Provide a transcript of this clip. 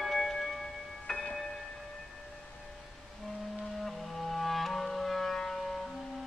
(no speech)